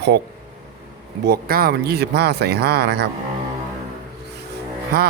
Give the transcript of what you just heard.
6บวก9เป็น25ใส่5นะครับ